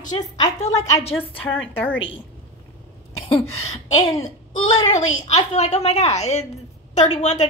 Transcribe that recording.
I feel like I just turned 30. And literally, I feel like, oh my God, it's 31,